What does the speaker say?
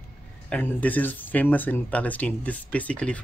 And this is famous in Palestine. This is basically